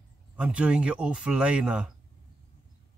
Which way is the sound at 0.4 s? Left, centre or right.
Centre.